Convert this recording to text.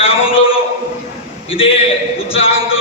గ్రామంలోనూ ఇదే ఉత్సాహంతో.